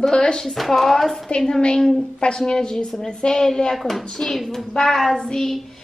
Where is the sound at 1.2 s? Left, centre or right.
Left.